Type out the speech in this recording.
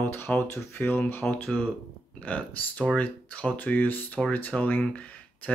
How to film, how to use storytelling.